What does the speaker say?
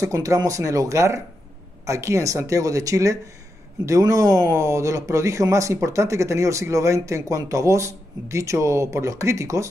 Encontramos en el hogar, aquí en Santiago de Chile, de uno de los prodigios más importantes que ha tenido el siglo XX en cuanto a voz, dicho por los críticos.